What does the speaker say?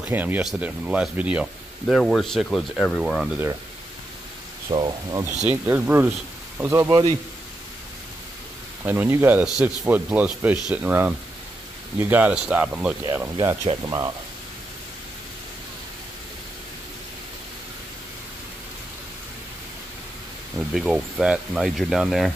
Cam yesterday from the last video. There were cichlids everywhere under there. So, oh, see, there's Brutus. What's up, buddy? And when you got a 6 foot plus fish sitting around, you got to stop and look at them. You got to check them out. The big old fat Niger down there.